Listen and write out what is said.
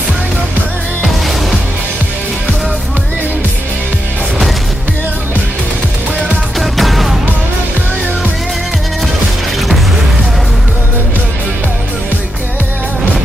Single thing, cufflinks, stick pin. When I step out, I'm gonna do you in. I'm running just as fast as they can.